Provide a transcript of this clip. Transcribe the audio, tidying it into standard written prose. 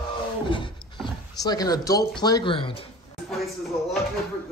It's like an adult playground. This place is a lot different.